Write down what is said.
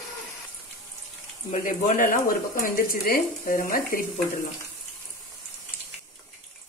நம்மளுடைய போண்டாலாம் ஒரு பக்கம் வெந்துருச்சுது, அதை நம்ம திருப்பி போட்டுடலாம்.